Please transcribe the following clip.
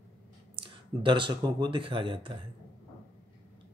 दर्शकों को दिखाया जाता है।